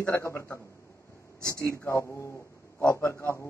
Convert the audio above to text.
तरह का बर्तन हो, स्टील का हो, कॉपर का हो।